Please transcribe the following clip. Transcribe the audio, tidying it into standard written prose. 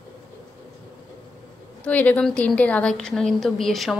তো এরকম তিনটে রাধাকৃষ্ণ কিন্তু বিয়ের সময়।